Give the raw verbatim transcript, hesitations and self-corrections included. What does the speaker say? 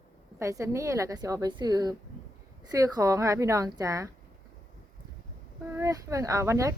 ไปรษณีย์แล้วก็สิออกไปซื้อ ซื้อของค่ะพี่น้องจ๋า เอ้ยเบิ่งเอาบรรยา